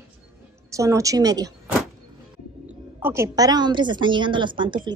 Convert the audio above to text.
Son 8 y medio. Ok, para hombres están llegando las pantuflitas.